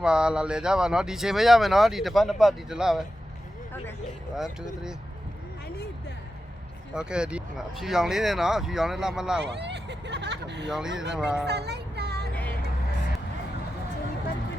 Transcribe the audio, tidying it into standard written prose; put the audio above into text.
ပါလာလည်ကြပါနော်ဒီချိန်ပဲရမယ်နော်ဒီတစ်ပတ်နှစ်ပတ်ဒီတစ်လပဲ။ ဟုတ်တယ်။ 1 2 3 Okay ဒီအဖြူရောင်လေးနဲ့နော်အဖြူရောင်လေးလှမလှပါအဖြူရောင်လေးနဲ့ပါ။